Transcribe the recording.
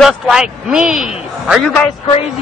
Just like me. Are you guys crazy?